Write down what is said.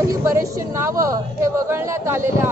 ही बरेचसे नावं हे वगळण्यात आलेले.